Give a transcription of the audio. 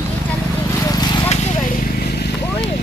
ये चलो देखिए सबसे बड़ी। ओए।